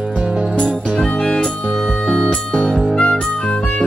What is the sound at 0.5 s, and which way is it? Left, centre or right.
Music, centre.